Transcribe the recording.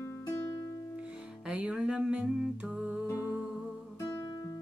Hay un lamento.